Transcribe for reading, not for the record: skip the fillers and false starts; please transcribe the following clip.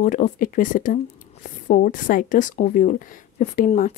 Of Equisetum. Fourth, Cycas ovule. 15 marks.